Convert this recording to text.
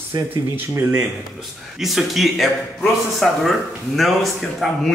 120 milímetros. Isso aqui é pro processador não esquentar muito.